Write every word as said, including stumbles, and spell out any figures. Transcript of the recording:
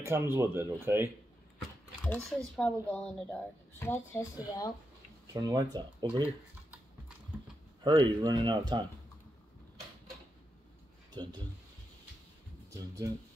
Comes with it, okay? This is probably glow in the dark. Should I test it out? Turn the lights out. Over here. Hurry, you're running out of time. Dun dun. Dun dun.